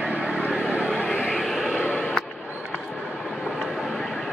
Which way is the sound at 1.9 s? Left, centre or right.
Left.